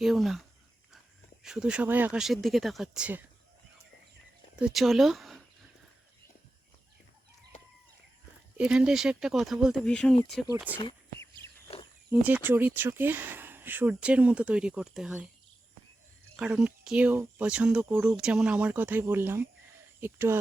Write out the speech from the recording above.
কেউ না, শুধু সবাই আকাশের দিকে তাকাচ্ছে। তো চলো, এখানটা এসে একটা কথা বলতে ভীষণ ইচ্ছে করছে। নিজের চরিত্রকে সূর্যের মতো তৈরি করতে হয়, কারণ কেউ পছন্দ করুক, যেমন আমার কথাই বললাম একটু।